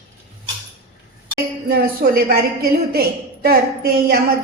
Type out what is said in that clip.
सोले बारीक केले होते तर ते यामध्ये.